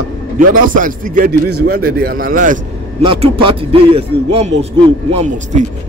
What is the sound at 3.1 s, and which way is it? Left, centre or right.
Speech, right.